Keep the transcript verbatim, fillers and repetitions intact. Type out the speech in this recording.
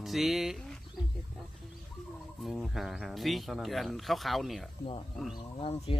สี หนึ่งหาหาสี หนึ่งเท่านั้น อันขาวๆนี่ล่ะ บ่อ๋อว่ามันสี